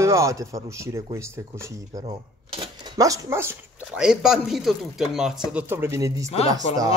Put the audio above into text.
Dovevate far uscire queste così, però. Ma è bandito tutto il mazzo. Ad ottobre viene devastato.